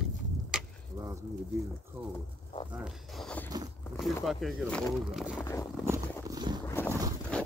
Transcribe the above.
Allows me to be in the cold. All right, let's see if I can get a bullseye.